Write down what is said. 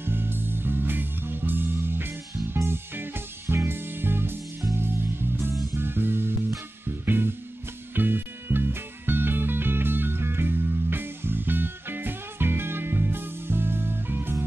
(no speech)